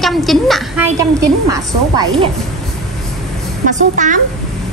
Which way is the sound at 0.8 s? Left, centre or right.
Right.